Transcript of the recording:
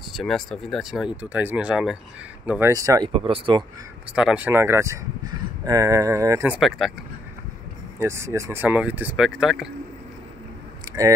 Widzicie, miasto widać, no i tutaj zmierzamy do wejścia i po prostu postaram się nagrać ten spektakl. Jest niesamowity spektakl.